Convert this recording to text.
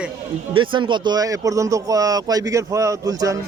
বেচছেন কত এ পর্যন্ত? কয় বিঘের তুলছেন?